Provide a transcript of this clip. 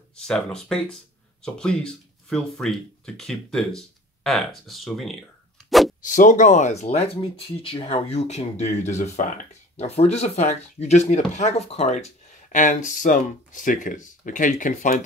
Seven of Spades. So please feel free to keep this as a souvenir. So guys, let me teach you how you can do this effect. Now for this effect, you just need a pack of cards and some stickers. Okay, you can find